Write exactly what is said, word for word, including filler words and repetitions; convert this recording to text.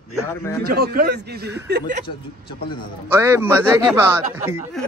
यार, मैं जोकर। चप्पल देना। ओए, मजे की बात।